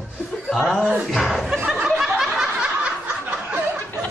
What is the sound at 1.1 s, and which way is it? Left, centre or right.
Speech, centre.